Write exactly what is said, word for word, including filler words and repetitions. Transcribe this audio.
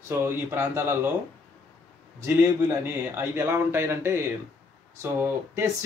So ఈ ప్రాంతాలలో జిలేబీలు అని ఇవి ఎలా ఉంటాయంటే సో టేస్ట్.